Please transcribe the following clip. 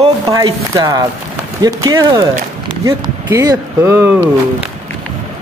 ओ भाइ साहब, यो के हो, यो के हो?